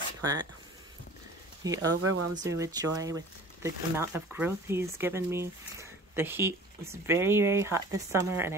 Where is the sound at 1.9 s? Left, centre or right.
Right.